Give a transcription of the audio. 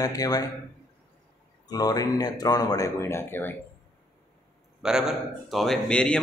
કહેવાય, ક્લોરીનને 3 વડે ગુણ્યા કહેવાય, બરાબર? તો હવે બેરિયમ.